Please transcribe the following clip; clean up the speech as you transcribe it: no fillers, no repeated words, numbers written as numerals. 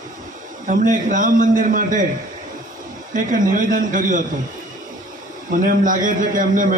એમણે એક રામ મંદિર માટે એક નિવેદન કર્યું હતું. મને એમ લાગે છે કે એમને.